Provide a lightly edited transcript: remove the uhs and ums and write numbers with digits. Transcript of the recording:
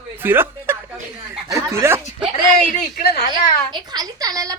फिरव, अरे फिरव. अरे इकडे झाला. ए, खाली चालायला.